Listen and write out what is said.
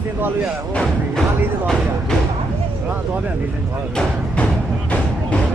စင်းသွားလို့ရတယ်ဟိုကရထားလေးစင်းသွားလို့ရတယ်။တော့အသွားပြန်လေးစင်းသွားလို့ရတယ်။